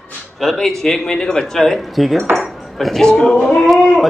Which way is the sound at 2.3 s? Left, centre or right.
Centre.